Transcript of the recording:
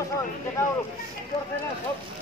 केटाहरू।